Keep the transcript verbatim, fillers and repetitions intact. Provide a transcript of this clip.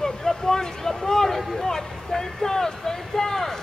Get up on it, get up on it. Come on, at the same time, same time.